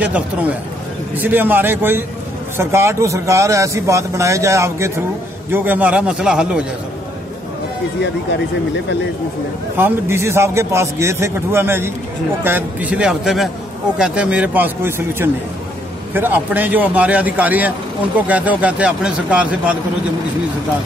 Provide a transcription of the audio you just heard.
दफ्तरों में है। इसलिए हमारे कोई सरकार टू सरकार ऐसी बात बनाई जाए आपके थ्रू जो कि हमारा मसला हल हो जाए सर। किसी अधिकारी से मिले पहले इस मसले? हम डीसी साहब के पास गए थे कठुआ में जी, वो पिछले हफ्ते में, वो कहते हैं मेरे पास कोई सोल्यूशन नहीं है। फिर अपने जो हमारे अधिकारी हैं उनको कहते हैं, वो कहते हैं अपने सरकार से बात करो, जम्मू कश्मीर सरकार।